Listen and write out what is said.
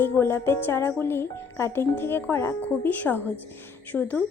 এই গোলাপের চারাগুলি কাটিং থেকে করা খুবই সহজ। শুধু